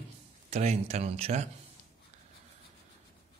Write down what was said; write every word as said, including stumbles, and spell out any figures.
trenta non c'è.